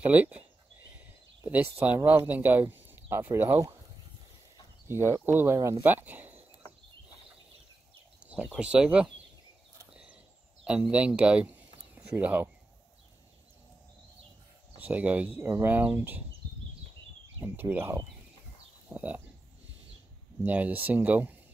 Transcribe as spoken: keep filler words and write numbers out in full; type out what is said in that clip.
A loop, but this time rather than go up through the hole, you go all the way around the back, so it crosses over, and then go through the hole. So it goes around and through the hole like that. And there is a single.